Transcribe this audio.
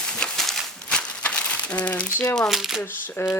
Wzięłam też